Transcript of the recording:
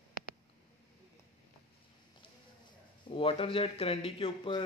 Water jet करंडी के ऊपर।